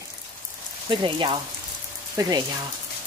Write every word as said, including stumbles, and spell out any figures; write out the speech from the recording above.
Look at that, y'all. Look at that, y'all.